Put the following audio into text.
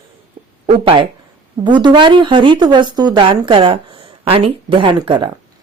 उपाय: बुधवारी हरित वस्तू दान करा आणि ध्यान करा.